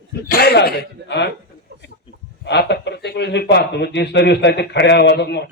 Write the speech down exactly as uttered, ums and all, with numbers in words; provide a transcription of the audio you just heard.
काय लाजायचं हा? आता प्रत्येक वेळेस मी पाहतो, जे सर्व्हिसला आहे ते खड्या आवाजात.